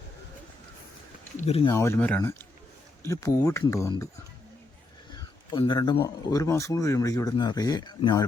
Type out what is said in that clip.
ഇതൊരു ഞാവൽമരാണ്. ഇതിൽ പൂവിട്ടുണ്ടോന്നുണ്ട്. 1-2 ഒരു മാസം കൂടി കഴിയുമ്പോഴേക്കും ഇവിടെ നിറയെ ഞാവൽ.